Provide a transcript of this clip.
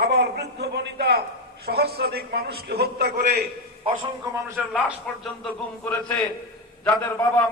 আবার বৃদ্ধ বনিতা সহস্রাধিক মানুষকে হত্যা করে অসংখ্য মানুষের লাশ পর্যন্ত গুম করেছে, যাদের বাবা।